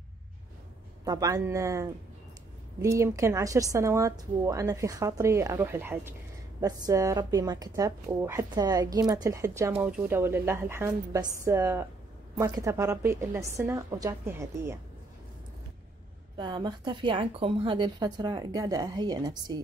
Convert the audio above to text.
طبعا لي يمكن 10 سنوات وأنا في خاطري أروح الحج، بس ربي ما كتب، وحتى قيمة الحجة موجودة ولله الحمد، بس ما كتبها ربي إلا السنة وجاتني هدية. فمختفية عنكم هذه الفترة، قاعدة أهيئ نفسي.